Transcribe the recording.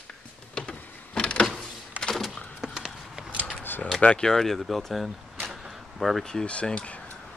So backyard, you have the built-in barbecue sink.